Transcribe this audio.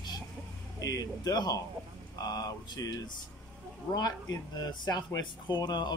In Dehong, which is right in the southwest corner of